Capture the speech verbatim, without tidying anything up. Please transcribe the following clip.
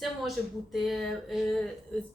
Це може бути е,